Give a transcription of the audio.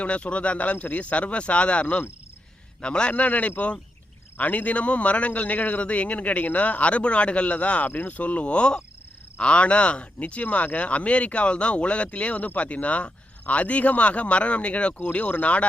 சொல்கிறதா இருந்தாலும் சரி, சர்வ சாதாரணம். நம்மளாம் என்ன நினைப்போம், அனுதினமும் மரணங்கள் நிகழ்கிறது எங்கன்னு கேட்டிங்கன்னா அரபு நாடுகளில் தான் அப்படின்னு சொல்லுவோம். ஆனால் நிச்சயமாக அமெரிக்காவில் தான் உலகத்திலே வந்து பார்த்திங்கன்னா அதிகமாக மரணம் நிகழக்கூடிய ஒரு நாடாக.